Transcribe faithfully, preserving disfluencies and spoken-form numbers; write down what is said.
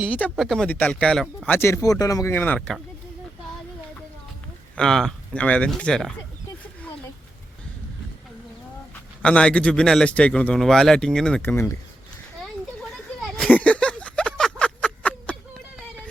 ഈ ചപ്പൊക്കെ മതി തൽക്കാലം. ആ ചെരുപ്പ് പൊട്ടുമ്പോൾ നമുക്ക് ഇങ്ങനെ നടക്കാം. ആ, ഞാൻ വേദനിപ്പിച്ചു തരാം. ആ നായ്ക്ക് ജുബിനെ നല്ല ഇഷ്ടമായിക്കണു തോന്നുന്നു, വാലാട്ടി ഇങ്ങനെ നിൽക്കുന്നുണ്ട്. എന്റെ കൂടെ.